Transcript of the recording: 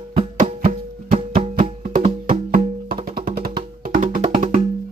(no speech)